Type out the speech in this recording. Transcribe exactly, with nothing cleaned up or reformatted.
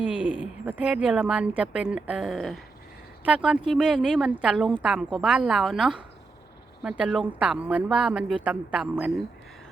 นี่ประเทศเยอรมันจะเป็นเอ่อ ถ้าก้อนขี้เมฆนี้มันจะลงต่ำกว่าบ้านเราเนาะ มันจะลงต่ำเหมือนว่ามันอยู่ต่ำๆเหมือน